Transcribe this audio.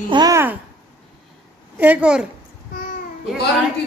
हाँ, एक और।